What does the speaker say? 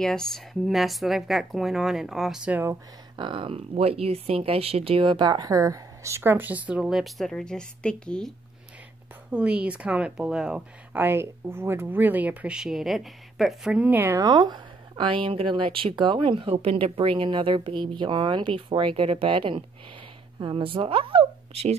OCS mess that I've got going on, and also what you think I should do about her scrumptious little lips that are just sticky, please comment below. I would really appreciate it. But for now, I am going to let you go. I'm hoping to bring another baby on before I go to bed. And oh, she's